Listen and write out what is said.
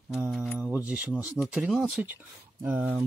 Вот здесь у нас на 13.